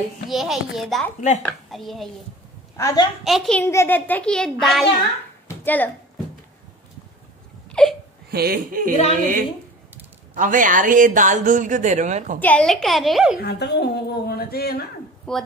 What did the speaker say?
ये है ये दाल ले और ये है ये। आजा। एक हिंट दे देते कि ये दाल है। चलो। अबे यार ये दाल दूल क्यों दे रहे हो मेरे को? चल कर। हाँ तो वो होना चाहिए ना। वो।